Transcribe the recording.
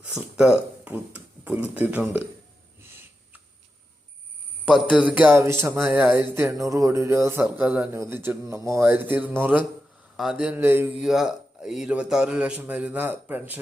ശ്രദ്ധ പുലർത്തിയിട്ടുണ്ട്. പദ്ധതിക്ക് ആവശ്യമായ 1800 കോടി രൂപ സർക്കാർ അനുവദിച്ചിട്ടുണ്ട്. 3200 ആദ്യം ലഭിക്കുക 26 ലക്ഷം വരുന്ന പെൻഷൻ.